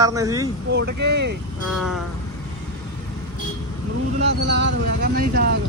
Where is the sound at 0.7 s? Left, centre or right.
Right.